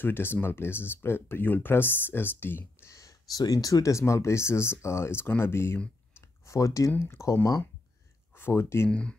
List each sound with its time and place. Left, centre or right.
0.0 s speech: left
2.9 s speech: left
4.0 s speech: left
8.4 s speech: left